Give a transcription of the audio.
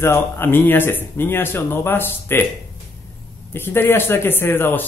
右足ですね。右足を伸ばして、で左足だけ正座をし